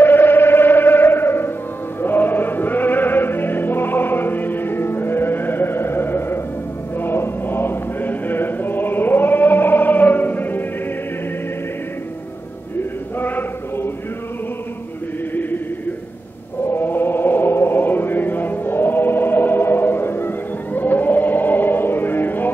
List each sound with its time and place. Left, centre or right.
0.0 s music: left
7.0 s chant: left
13.2 s chant: left
16.6 s chant: left